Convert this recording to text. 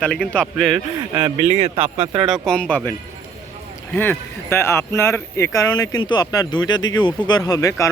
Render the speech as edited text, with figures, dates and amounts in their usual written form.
তাহলে কিন্তু আপনার বিল্ডিংয়ের তাপমাত্রাটা কম পাবেন। হ্যাঁ, তাই আপনার এ কারণে কিন্তু আপনার দুইটা দিকে উপকার হবে। কারণ।